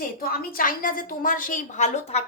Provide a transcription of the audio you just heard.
তো আমি চাই না যে তোমার সেই ভালো থাক।